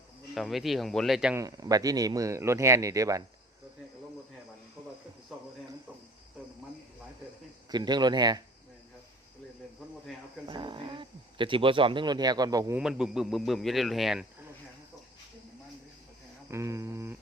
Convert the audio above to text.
ซ่อมเวทีข้างบนเลยจังบัดที่นี่มือรถแห่นี่เด้บัด รถแห่ก็ลงรถแห่บัดนี้เพราะว่าก็สิซ่อมรถแห่มันต้องเติมน้ำมันหลายเติบ ขึ้นเทิงรถแห่ แม่นครับเล่นเล่นพ้นรถแห่เอาเครื่องเสียงรถแห่ ก็สิบ่ซ่อมเทิงรถแห่ก่อนบ่หูมันบึ้มๆๆๆอยู่ในรถแห่ รถแห่มันต้องเติมน้ำมันเด้รถแห่ อืม